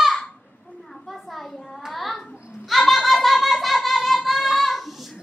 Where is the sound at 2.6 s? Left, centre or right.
Centre.